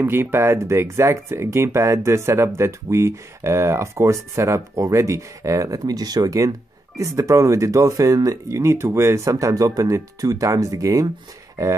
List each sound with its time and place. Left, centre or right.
0.0 s speech: right